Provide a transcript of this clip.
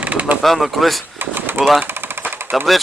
Тут, напевно, колись була табличка.